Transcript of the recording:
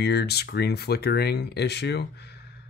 Weird screen flickering issue.